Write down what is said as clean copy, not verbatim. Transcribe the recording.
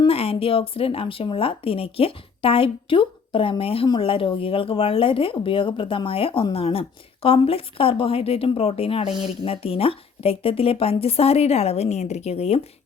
Anti oxidant അംശമുള്ള തിനയ്ക്ക് type 2 പ്രമേഹമുള്ള രോഗികൾക്ക് വളരെ ഉപയോഗപ്രദമായ ഒന്നാണ്. കോംപ്ലക്സ് കാർബോഹൈഡ്രേറ്റും പ്രോട്ടീനും അടങ്ങിയിരിക്കുന്ന തിന രക്തത്തിലെ പഞ്ചസാരയുടെ അളവ് നിയന്ത്രിക്കുകയും